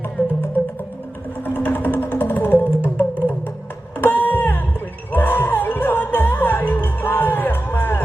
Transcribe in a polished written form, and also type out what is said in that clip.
แม่ ปิ่นทอง แม่ ใจอุทานเรียกแม่